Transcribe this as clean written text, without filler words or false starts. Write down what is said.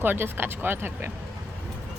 Gorgeous কাজ করা থাকবে।